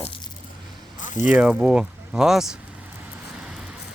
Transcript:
Є або газ.